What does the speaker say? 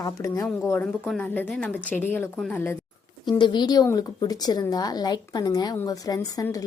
சாப்பிடுங்க. உங்கள் உடம்புக்கும் நல்லது, நம்ம செடிகளுக்கும் நல்லது. இந்த வீடியோ உங்களுக்கு பிடிச்சிருந்தா லைக் பண்ணுங்கள். உங்கள் ஃப்ரெண்ட்ஸ் அண்ட்